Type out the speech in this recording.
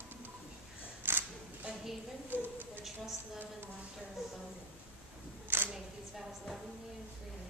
A haven where trust, love, and laughter are abundant. I make these vows lovingly and freely.